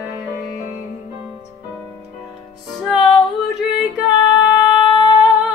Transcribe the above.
So drink up.